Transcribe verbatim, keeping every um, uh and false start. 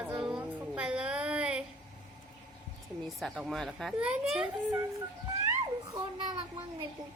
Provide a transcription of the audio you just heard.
เราจะล้วงเข้าไปเลย จะมีสัตว์ออกมาเหรอคะ และเนี่ยคือสัตว์ของเราโคตรน่ารักมากในปุ๊ก.